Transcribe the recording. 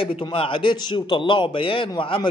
وما قعدتش، وطلعوا بيان وعملوا.